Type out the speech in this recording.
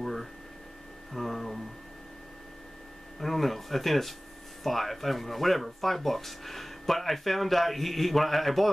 I don't know. I think it's 5. I don't know. Whatever. $5. But I found out when I bought.